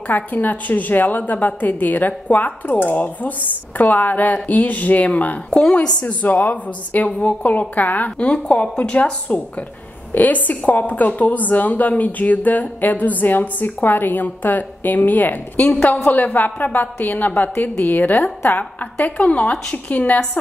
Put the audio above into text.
Colocar aqui na tigela da batedeira 4 ovos, clara e gema. Com esses ovos eu vou colocar um copo de açúcar. Esse copo que eu tô usando, a medida é 240 ml. Então, vou levar para bater na batedeira, tá? Até que eu note que nessa